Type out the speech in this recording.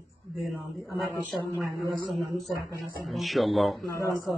Bɛɛ na an b'a kɛ chaque mois, n'Ala sɔnna, n'u sera ka na, c'est bon. Inchallah. Donc.